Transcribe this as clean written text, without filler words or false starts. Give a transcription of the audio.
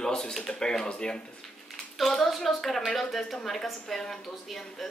Y se te pegan los dientes. Todos los caramelos de esta marca se pegan en tus dientes.